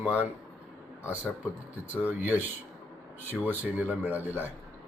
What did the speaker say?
मान अशा पद्धतीचं यश शिवसेनेला मिळालेलं आहे.